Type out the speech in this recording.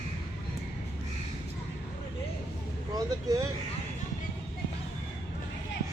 இப்போ வந்துட்டு.